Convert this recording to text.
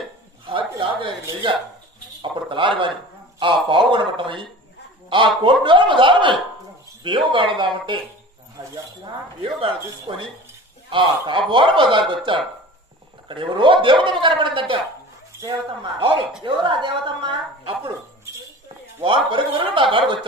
ఆకిలి ఆకలి లేగా అప్పుడు తలారి వారి ఆ పావు కనపట్టమై ఆ కోటి దారమై భీమ బేడదామంటే అయ్యా భీమ బేడ తీసుకొని ఆ కాపోర బజార్కి వచ్చాడు. అక్కడ ఎవరో దేవతమ్మ కనపడిందంట. దేవతమ్మ? అవును. ఎవరా దేవతమ్మ? అప్పుడు వాడు పరుగు పరుగు నా కాడికి వచ్చాడు.